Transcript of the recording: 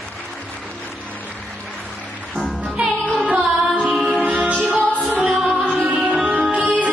E i cumpari ci vo' sunari, chi